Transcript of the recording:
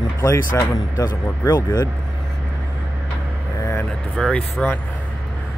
In place. That one doesn't work real good. And at the very front,